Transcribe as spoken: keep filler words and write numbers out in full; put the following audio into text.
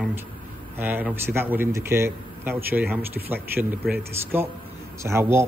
Uh, and obviously that would indicate, that would show you how much deflection the brake disc got, so how